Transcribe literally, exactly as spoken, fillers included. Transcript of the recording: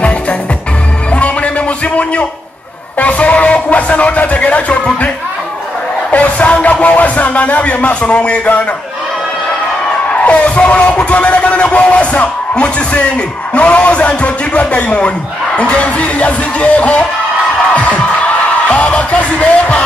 Guno omulembe muzibu nnyo, osobola okuwasa n'otategeera ky'otudde. Osanga gw'owasa nga anaabye emaaso n'omwegaana. Osobola okutomeragana ne gw'owasa mu kisenge n'olowooza nti ogiddwa dayimooni ng'enviiri yazigyeko. Abakazi beepa.